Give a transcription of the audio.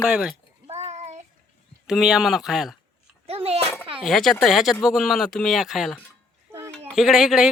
Bye bye. Bye. तुम्ही या म्हणा खायला. तुम्ही या खायला. ह्याच्यात बघून म्हणा, तुम्ही या खायला. इकडे इकडे.